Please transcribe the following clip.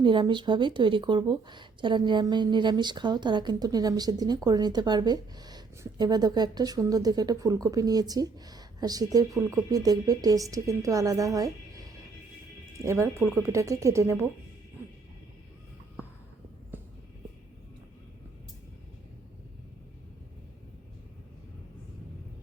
নিরামিষভাবেই তৈরি করব। যারা নিরামিষ খাও তারা কিন্তু নিরামিষের দিনে করে নিতে পারবে। এবার দেখো একটা সুন্দর দেখে একটা ফুলকপি নিয়েছি, আর শীতের ফুলকপি দেখবে টেস্টই কিন্তু আলাদা হয়। এবার ফুলকপিটাকে কেটে নেব।